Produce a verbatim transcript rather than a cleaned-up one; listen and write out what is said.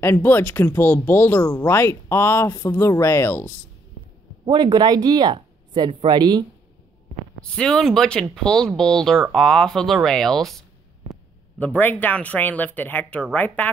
And Butch can pull Boulder right off of the rails. What a good idea, said Freddie. Soon Butch had pulled Boulder off of the rails. The breakdown train lifted Hector right back.